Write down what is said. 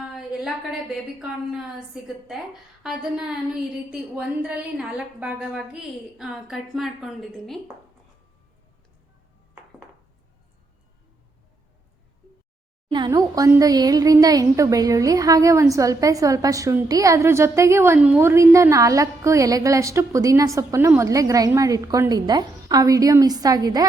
ಎಲ್ಲ ಕಡೆ baby corn ಸಿಗುತ್ತೆ. ಅದನ್ನು ನಾನು ಈ ರೀತಿ ಒಂದರಲ್ಲಿ 4 ಭಾಗವಾಗಿ ಕಟ್ ಮಾಡ್ಕೊಂಡಿದ್ದೀನಿ. ನಾನು ಒಂದು 7ರಿಂದ 8 ಬೆಳ್ಳುಳ್ಳಿ, ಹಾಗೆ ಒಂದು ಸ್ವಲ್ಪ ಸ್ವಲ್ಪ ಶುಂಠಿ, ಅದ್ರ ಜೊತೆಗೆ ಒಂದು 3ರಿಂದ 4 ಎಲೆಗಳಷ್ಟು ಪುದೀನ ಸೊಪ್ಪನ್ನು ಮೊದಲೇ ಗ್ರೈಂಡ್ ಮಾಡಿ ಇಟ್ಕೊಂಡಿದ್ದೆ. ಆ ವಿಡಿಯೋ ಮಿಸ್ ಆಗಿದೆ.